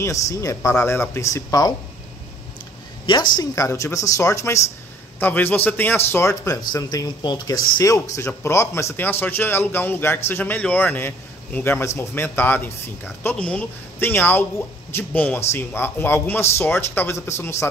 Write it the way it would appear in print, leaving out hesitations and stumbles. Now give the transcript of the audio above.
Assim, é paralela à principal. E é assim, cara, eu tive essa sorte, mas talvez você tenha a sorte, por exemplo, você não tem um ponto que é seu, que seja próprio, mas você tem a sorte de alugar um lugar que seja melhor, né? Um lugar mais movimentado, enfim, cara. Todo mundo tem algo de bom, assim, alguma sorte que talvez a pessoa não sabe.